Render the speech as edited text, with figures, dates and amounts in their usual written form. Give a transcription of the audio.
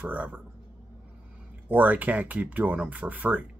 forever. Or I can't keep doing them for free.